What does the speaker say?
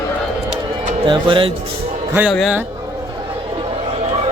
तर परत खंय जाऊया?